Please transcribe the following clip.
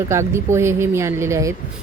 कागदी पोहे हे मी आणलेले आहेत.